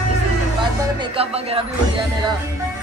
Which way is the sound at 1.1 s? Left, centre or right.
Centre.